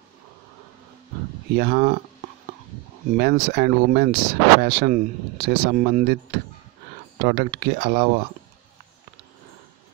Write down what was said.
यहाँ mains and women's fashion से संबंधित प्रोडक्ट के अलावा।